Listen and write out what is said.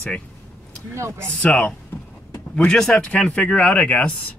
No brain. So, we just have to kind of figure out, I guess.